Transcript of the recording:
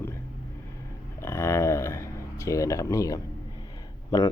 เจอนะครับนี่ครับ มัน